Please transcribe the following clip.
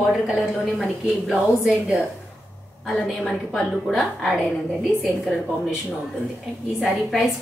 Border colour లోనే మనకి blouse and అలానే మనకి పళ్ళు కూడా యాడ్ అయినదండి. Same colour combination లో ఉంటుంది. ఈ సారీ ప్రైస్